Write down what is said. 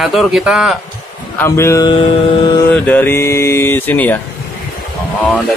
Miniatur kita ambil dari sini ya. Oh,